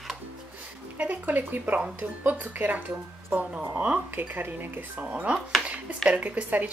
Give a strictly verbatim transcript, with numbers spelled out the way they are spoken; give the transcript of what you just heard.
Ed eccole qui pronte, un po' zuccherate, un po' no, che carine che sono. E spero che questa ricetta